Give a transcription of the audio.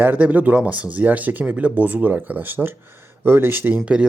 Yerde bile duramazsınız. Yer çekimi bile bozulur arkadaşlar. Öyle işte Imperial.